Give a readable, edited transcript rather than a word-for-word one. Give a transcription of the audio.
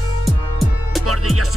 Bordillos.